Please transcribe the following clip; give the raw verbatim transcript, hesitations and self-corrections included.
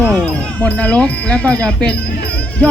มนนรกแล้วก็จะเป็น